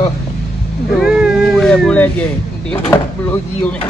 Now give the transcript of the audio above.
Ɖo nǔ wɛ bó lɛ́ jɛ nǔɖěvo bló jí ó mɛ.